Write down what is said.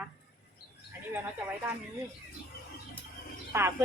อันนี้แววน้อยจะไว้ด้านนี้ ฝาก